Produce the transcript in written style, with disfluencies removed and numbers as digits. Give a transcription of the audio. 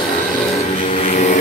(no speech)